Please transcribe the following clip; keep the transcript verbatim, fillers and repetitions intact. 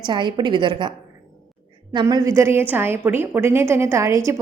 ചായപ്പൊടി വിതറുക. നമ്മൾ വിതറിയ ചായപ്പൊടി ഉടനെ തന്നെ താഴേക്ക്.